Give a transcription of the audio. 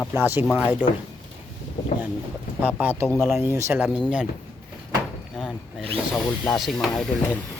Flashing mga idol. Yan, papatong na lang yung salamin yan. Yan, mayroon na sa wall flashing mga idol. Ayan.